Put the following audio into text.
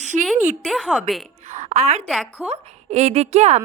মিশিয়ে নিতে হবে। আর দেখো, এদিকে।